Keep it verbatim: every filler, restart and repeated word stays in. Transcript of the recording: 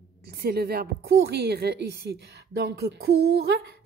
C'est le verbe courir ici. Donc court.